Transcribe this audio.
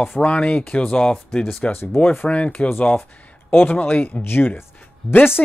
Ronnie, kills off the disgusting boyfriend, kills off ultimately Judith. This